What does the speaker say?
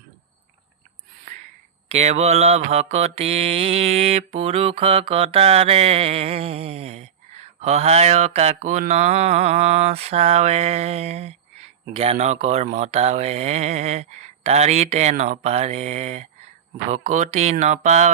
কেৱল ভকতি পুৰুষক তাৰে, সহায় কাকো নচাৱে। জ্ঞান কৰ্ম তাৱে তাৰিতে নপাৰে, ভকতি নপাৱে।